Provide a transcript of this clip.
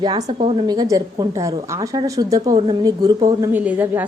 వ్యాస పౌర్ణమిగా జరుపుకుంటారు. ఆషాఢ శుద్ధ పౌర్ణమిని గురు పౌర్ణమి లేదా వ్యాస.